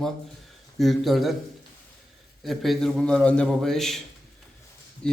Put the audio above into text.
Büyüklerden. Epeydir bunlar anne baba eş.